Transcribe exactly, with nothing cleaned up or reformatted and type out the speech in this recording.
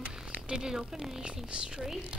Did it open anything straight?